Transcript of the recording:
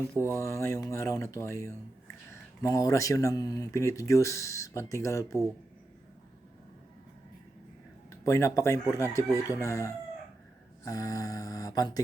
Po ngayong araw na to ay yung mga orasyon ng Pinito Diyos, Pantigal po. Ito po ay napaka-importante po ito na.